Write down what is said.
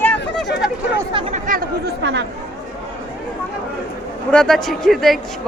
Sana şurada bir kilo ıspanak kaldı, kuzu ıspanak. Burada çekirdek.